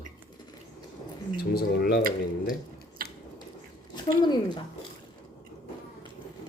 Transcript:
점수가 올라가고 있는데? 선물입니다.